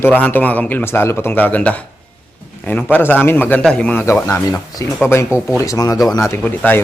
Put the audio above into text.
Turahan to mga kamukil, mas lalo pa tong gaganda. Ayun, no? Para sa amin maganda yung mga gawa namin, no? Sino pa ba yung pupuri sa mga gawa natin kundi tayo?